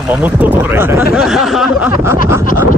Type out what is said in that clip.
守っとるところ偉い。